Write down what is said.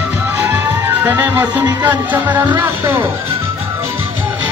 Tenemos una cancha para rato.